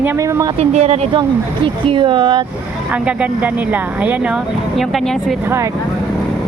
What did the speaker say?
May mga tindera dito, ang cute. Ang gaganda nila. Ayan oh, yung kanyang sweetheart.